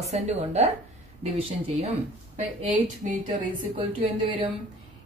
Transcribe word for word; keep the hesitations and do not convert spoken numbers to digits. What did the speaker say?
കൊണ്ട് ഡിവിഷൻ ചെയ്യും. അപ്പൊ eight metre is equal to എന്ത് വരും?